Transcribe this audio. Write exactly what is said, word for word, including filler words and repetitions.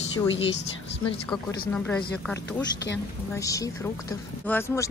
Все есть. Смотрите, какое разнообразие картошки, овощей, фруктов. Возможно,